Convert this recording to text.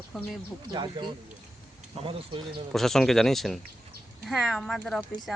খুবই ভুক্তভোগী। প্রশাসনকে জানিয়েছেন? হ্যাঁ, আমাদের অফিসে।